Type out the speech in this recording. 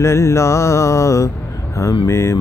अल्लाह, हमें।